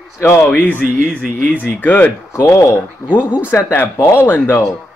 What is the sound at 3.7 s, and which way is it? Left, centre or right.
Speech, left.